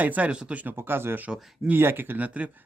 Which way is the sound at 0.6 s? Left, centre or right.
Right.